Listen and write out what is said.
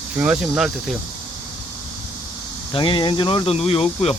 주행하시면 나을 듯 해요. 당연히 엔진오일도 누유 없고요.